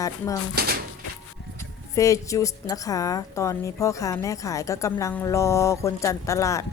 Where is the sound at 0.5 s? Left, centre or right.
Right.